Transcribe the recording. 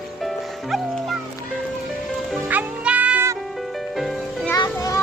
안녕. 안녕. 안녕하세요.